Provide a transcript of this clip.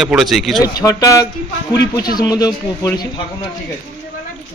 পড়েছে কিছু? এই 6টা 20-25-এর মধ্যে পড়েছে।